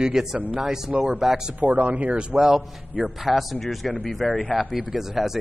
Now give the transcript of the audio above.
You get some nice lower back support on here as well. Your passenger is going to be very happy because it has a